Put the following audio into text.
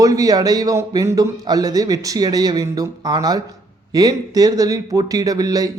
தோல்வி அடைய வேண்டும் அல்லது வெற்றியடைய வேண்டும். ஆனால் ஏன் தேர்தலில் போட்டியிடவில்லை?